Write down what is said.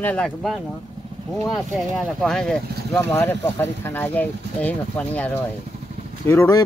लाख बा न, हुआं से यहाँ ले कहें जे लमहरे पोखरी खना जाई, यही में पनिया रहे। ये रोडवे।